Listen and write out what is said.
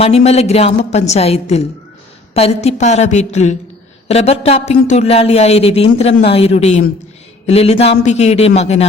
മണിമല ഗ്രാമപഞ്ചായത്തിൽ പരുത്തിപ്പാറ വീട്ടിൽ rubber tapping തൊഴിലാളിയായ രവീന്ദ്രൻ നായരുടെയും ലളിതാംബികയുടെ മകനായി.